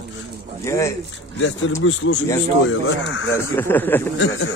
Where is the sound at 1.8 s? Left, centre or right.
Left.